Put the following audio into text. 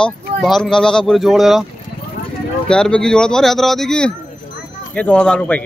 बाहर उनका का पूरे जोड़ जरा। क्या रुपए की जोड़ा तुम्हारे हैदराबादी की? ये 2000 रुपए की।